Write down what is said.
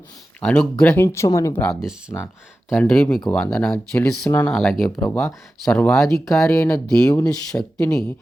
అనుగ్రహించమని ప్రార్థిస్తున్నాను. తండ్రి, మీకు వందనాలు చెల్లిస్తున్నాను. అలాగే ప్రభా, సర్వాధికారి అయిన దేవుని శక్తిని